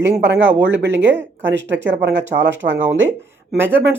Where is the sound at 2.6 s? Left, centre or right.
Right.